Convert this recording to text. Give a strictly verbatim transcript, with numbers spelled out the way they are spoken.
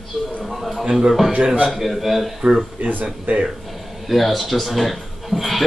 And the Regenus I have to go to bed. group isn't there. Yeah, it's just Nick.